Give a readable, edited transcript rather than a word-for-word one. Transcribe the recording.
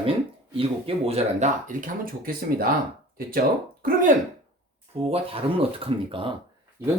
7개 모자란다. 이렇게 하면 좋겠습니다. 됐죠? 그러면 부호가 다르면 어떡합니까? 이건